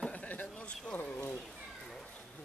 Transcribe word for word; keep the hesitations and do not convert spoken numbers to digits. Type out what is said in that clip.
No szkoda.